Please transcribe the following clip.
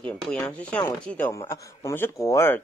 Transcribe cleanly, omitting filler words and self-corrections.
点不一样，是像我记得我们是国二。